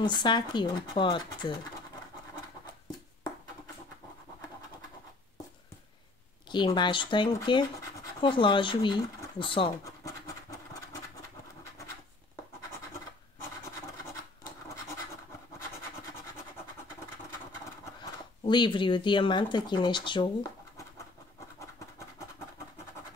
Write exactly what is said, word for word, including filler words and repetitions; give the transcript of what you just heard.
Um saco e um pote. Aqui embaixo tem o quê? Um relógio e o sol. O livro e o diamante aqui neste jogo.